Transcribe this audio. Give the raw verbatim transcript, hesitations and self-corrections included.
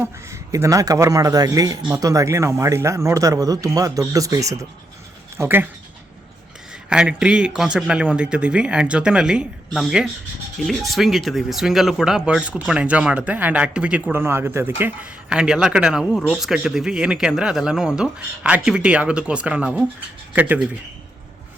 ಇದನ್ನು ಕವರ್ ಮಾಡೋದಾಗಲಿ ಮತ್ತೊಂದಾಗಲಿ ನಾವು ಮಾಡಿಲ್ಲ. ನೋಡ್ತಾ ಇರ್ಬೋದು, ತುಂಬ ದೊಡ್ಡ ಸ್ಪೇಸ್ ಇದು. Okay, and tree ಕಾನ್ಸೆಪ್ಟ್ನಲ್ಲಿ ಒಂದು ಇಟ್ಟಿದ್ದೀವಿ. ಆ್ಯಂಡ್ ಜೊತೆಯಲ್ಲಿ ನಮಗೆ ಇಲ್ಲಿ ಸ್ವಿಂಗ್ ಇಟ್ಟಿದ್ದೀವಿ. ಸ್ವಿಂಗಲ್ಲೂ ಕೂಡ ಬರ್ಡ್ಸ್ ಕೂತ್ಕೊಂಡು ಎಂಜಾಯ್ ಮಾಡುತ್ತೆ ಆ್ಯಂಡ್ ಆ್ಯಕ್ಟಿವಿಟಿ ಕೂಡ ಆಗುತ್ತೆ ಅದಕ್ಕೆ. ಆ್ಯಂಡ್ ಎಲ್ಲ ಕಡೆ ನಾವು ರೋಪ್ಸ್ ಕಟ್ಟಿದ್ದೀವಿ. ಏನಕ್ಕೆ ಅಂದರೆ ಅದೆಲ್ಲನೂ ಒಂದು ಆ್ಯಕ್ಟಿವಿಟಿ ಆಗೋದಕ್ಕೋಸ್ಕರ ನಾವು ಕಟ್ಟಿದ್ದೀವಿ.